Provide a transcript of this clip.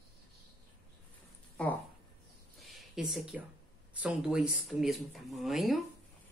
Ó, esse aqui, ó, são dois do mesmo tamanho.